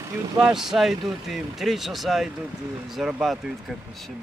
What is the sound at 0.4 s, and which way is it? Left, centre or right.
Speech, centre.